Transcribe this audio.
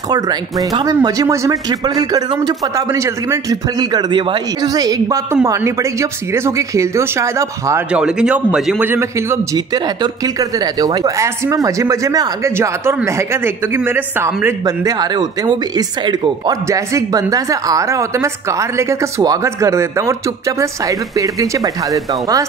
और रैंक में, जहाँ मैं मजे मजे में ट्रिपल किल कर देता हूँ, मुझे पता भी नहीं चलता कि मैंने ट्रिपल किल कर दिया भाई। उसे एक बात तो माननी पड़ेगी, जब सीरियस होकर खेलते हो शायद आप हार जाओ, लेकिन जब आप मजे मजे में खेलते हो आप जीतते रहते हो और किल करते रहते हो भाई। तो ऐसे में मजे मजे में आगे जाता हूँ और मैं क्या देखता हूँ कि मेरे सामने बंदे आ रहे होते हैं, वो भी इस साइड को, और जैसे एक बंदा ऐसा आ रहा होता है मैं स्कार लेकर इसका स्वागत कर देता हूँ और चुपचाप से साइड में पेड़ के नीचे बैठा देता हूँ।